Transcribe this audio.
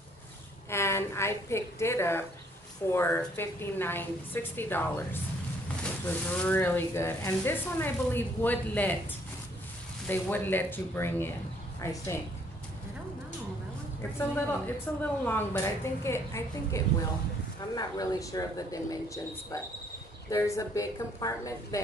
And I picked it up for $59, $60, which was really good. And this one, I believe, they would let you bring in, I think. I don't know. That one's it's a little long, but I think it will. I'm not really sure of the dimensions, but there's a big compartment.